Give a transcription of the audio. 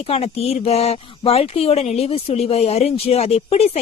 தீர்வை, வாழ்க்கையோட நெளிவு சுழிவை அறிஞ்சு அதை எப்படி